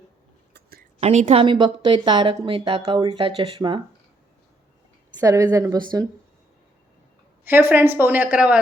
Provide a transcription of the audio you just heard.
आणि इथं आम्ही बघतोय तारक मेहता का उलटा चष्मा, सर्वजण बसून. हे फ्रेंड्स, 10:45.